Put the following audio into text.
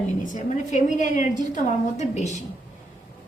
Nature, মানে feminine energy তোমার মধ্যে বেশি।